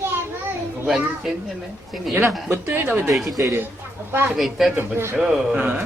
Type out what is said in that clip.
Kuburannya sini. Sini. Yalah, betul tak betul cerita dia? Cerita tu betul. Ha.